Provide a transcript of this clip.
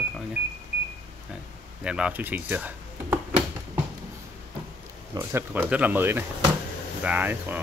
Nhé. Đấy, đèn báo chu chỉnh sửa. Nội thất còn rất là mới này, giá.